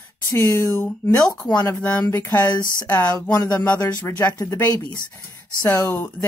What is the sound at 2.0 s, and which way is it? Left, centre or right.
Speech, left.